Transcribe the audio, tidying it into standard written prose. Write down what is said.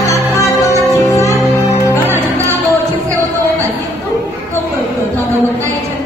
Hoàn toàn chính xác. Đó là chúng ta ngồi trên xe ô tô phải nghiêm túc, không mở cửa thò đầu bằng tay.